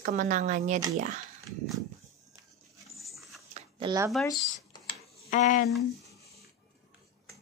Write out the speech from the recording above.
Kemenangannya dia. The Lovers and